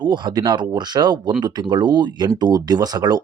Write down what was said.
16 ವರ್ಷ 1 ತಿಂಗಳು 8 ದಿವಸಗಳು.